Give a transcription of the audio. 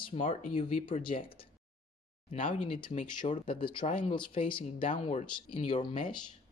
SmartUV Project. Now you need to make sure that the triangles facing downwards in your mesh